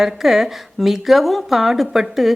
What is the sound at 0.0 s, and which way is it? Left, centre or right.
Speech, centre.